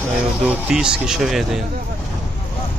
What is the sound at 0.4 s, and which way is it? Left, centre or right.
Speech, centre.